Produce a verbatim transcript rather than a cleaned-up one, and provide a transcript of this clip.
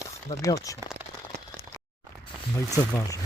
W namiocie. No i co ważne,